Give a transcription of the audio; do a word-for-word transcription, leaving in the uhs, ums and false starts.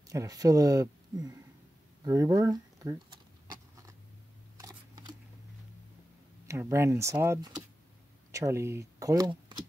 Got a Philip Gruber, or Brandon Sod, Charlie Coyle.